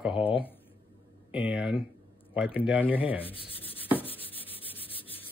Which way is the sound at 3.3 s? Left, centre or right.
Centre.